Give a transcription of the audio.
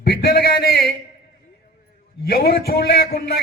బిడ్డలు కానీ ఎవరు చూడలేకున్నా.